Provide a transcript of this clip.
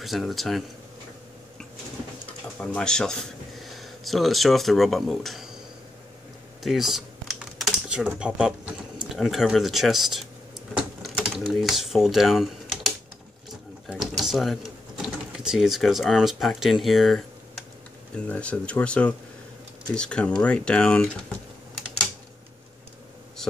Of the time up on my shelf. So let's show off the robot mode. These sort of pop up to uncover the chest, and then these fold down. Just unpack the side. You can see it's got his arms packed in here in the side of the torso. These come right down. So